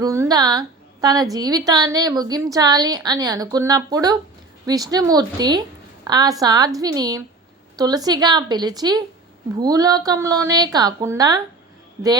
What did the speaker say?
బృంద తన జీవితాన్నే ముగించాలి అని అనుకున్నప్పుడు విష్ణుమూర్తి ఆ సాధ్విని తులసిగా పిలిచి భూలోకంలోనే కాకుండా.